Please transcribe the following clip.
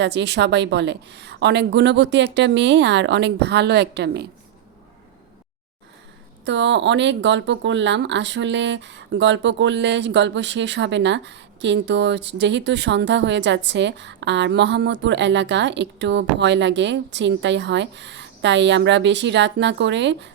চাচি সবাই বলে। অনেক গুণবতী একটা মেয়ে আর অনেক ভালো একটা মেয়ে। তো অনেক গল্প করলাম, আসলে গল্প করলে গল্প শেষ হবে না, কিন্তু যেহেতু সন্ধ্যা হয়ে যাচ্ছে আর মোহাম্মদপুর এলাকা একটু ভয় লাগে, চিন্তাই হয়, তাই আমরা বেশি রাত না করে।